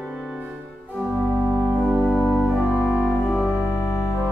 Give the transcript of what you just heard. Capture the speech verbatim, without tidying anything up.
(no speech)